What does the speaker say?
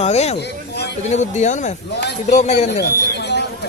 आ गए हैं वो, इतनी बुद्धि है उनमें कि ड्रॉप ना गिरने देगा।